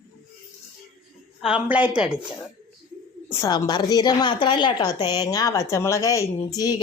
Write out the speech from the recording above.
ആംപ്ലേറ്റ് അടിച്ചത്. സാമ്പാർ ചീര മാത്രമല്ല കേട്ടോ, തേങ്ങ, പച്ചമുളക്, ഇഞ്ചി,